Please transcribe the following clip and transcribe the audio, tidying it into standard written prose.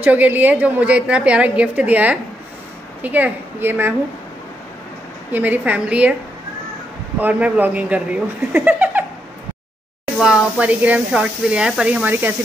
बच्चों के लिए जो मुझे इतना प्यारा गिफ्ट दिया है। ठीक है, ये मैं हूँ, ये मेरी फैमिली है और मैं व्लॉगिंग कर रही हूँ। वाह, परी के लिए हम शॉर्ट्स भी ले आए। परी हमारी कैसी।